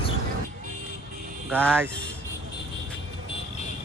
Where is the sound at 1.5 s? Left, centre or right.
Centre.